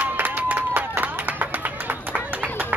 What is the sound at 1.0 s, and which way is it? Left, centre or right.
Clapping, right.